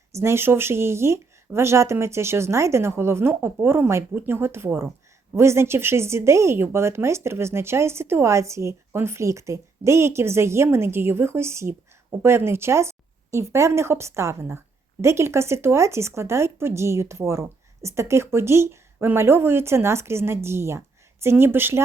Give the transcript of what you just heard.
Знайшовши її, вважатиметься, що знайдено головну опору майбутнього твору. Визначившись з ідеєю, балетмейстер визначає ситуації, конфлікти, деякі взаємини дійових осіб у певний час і в певних обставинах. Декілька ситуацій складають подію твору. З таких подій вимальовується наскрізна дія. Це ніби шлях.